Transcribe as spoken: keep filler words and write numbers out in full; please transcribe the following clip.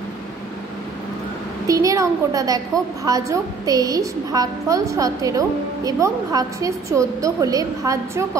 তিনের অঙ্কটা দেখো, ভাজক তেইশ, ভাগফল সতেরো এবং ভাগশেষ চোদ্দ হলে ভাজ্য।